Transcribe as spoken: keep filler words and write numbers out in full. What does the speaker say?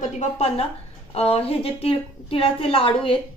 गणपती बाप्पांना हे जे तीळ तिळाचे लाडू आहेत.